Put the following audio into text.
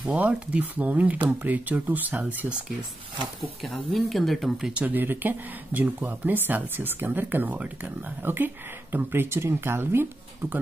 Convert the following temperature to Celsius case. आपको kelvin के अंदर टेम्परेचर दे रखे हैं जिनको आपने सेल्सियस के अंदर कन्वर्ट करना है। Okay, temperature in Kelvin to